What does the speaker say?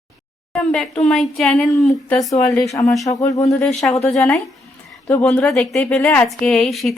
Welcome back to my channel Mukta's ওয়ার্ল্ডে আমার সকল বন্ধুদের স্বাগত জানাই। তো বন্ধুরা দেখতেই পেলে আজকে এই শীত।